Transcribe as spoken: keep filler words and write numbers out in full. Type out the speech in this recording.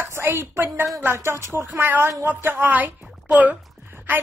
ស្អីពេញហ្នឹងឡើងចង់ឈួតខ្មែរអស់ងាប់ចឹងអស់ហើយពុល។